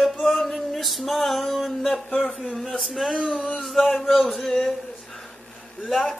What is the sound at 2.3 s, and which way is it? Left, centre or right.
Speech, centre.